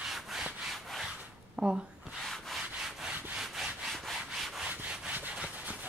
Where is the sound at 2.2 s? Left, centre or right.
Centre.